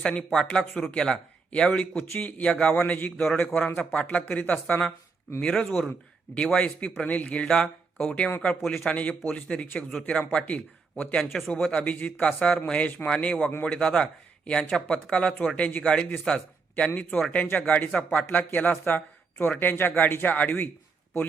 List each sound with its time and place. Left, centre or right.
0.0 s a man's voice: centre
2.7 s a man's voice: left; by 8.9 s centre
8.9 s speech: left
9.9 s a man's voice: centre
10.4 s speech: left
11.2 s speech: centre
11.4 s a man's voice: centre
14.6 s speech: centre
14.8 s a man's voice: centre